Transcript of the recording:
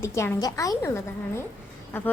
ാണെങ്കിൽ അതിനുള്ളതാണ്. അപ്പോൾ.